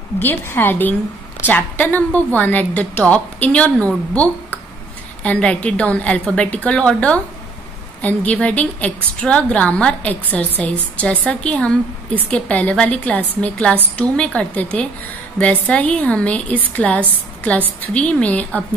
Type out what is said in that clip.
Give heading chapter number 1 at the top in your notebook and write it down alphabetical order and give heading extra grammar exercise. जैसा कि हम इसके पहले वाली class में class 2 में करते थे, वैसा ही हमें इस क्लास 3 में अपनी।